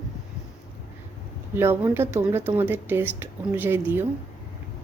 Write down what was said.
লবণটা তোমরা তোমাদের টেস্ট অনুযায়ী দিও।